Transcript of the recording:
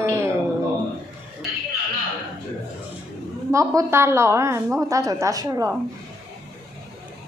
Mob puag ta los, mob puag ta thaum tav su los.